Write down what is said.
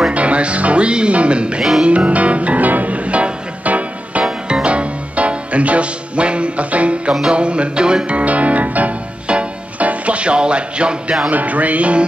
And I scream in pain. And just when I think I'm gonna do it, flush all that junk down the drain.